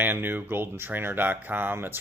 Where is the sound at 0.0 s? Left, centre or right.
Right.